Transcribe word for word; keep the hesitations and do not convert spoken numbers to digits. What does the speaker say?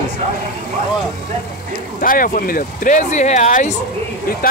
Tá aí, ó, família, treze reais e tá.